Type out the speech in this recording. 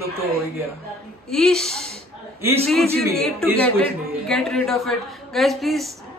तो हो ही गया। Ish. Please, you need to get rid of it. Guys, please.